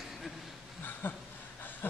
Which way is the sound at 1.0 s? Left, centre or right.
Left.